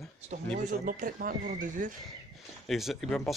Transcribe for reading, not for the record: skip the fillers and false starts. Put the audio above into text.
Is toch mooi zo'n oprit maken voor de deur? Ik ben pas.